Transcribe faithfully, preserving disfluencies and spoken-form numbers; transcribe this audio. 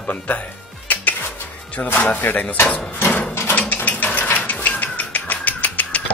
बनता है। चलो बुलाते हैं डायनासोर्स को।